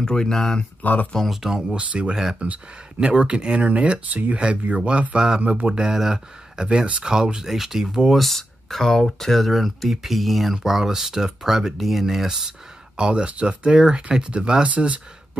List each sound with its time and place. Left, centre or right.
0.0 s speech: centre
0.8 s speech: left
1.3 s speech: centre
1.8 s speech: right
3.1 s speech: right
5.4 s speech: right
5.7 s speech: centre
7.4 s speech: centre
8.2 s speech: centre; by 15.0 s right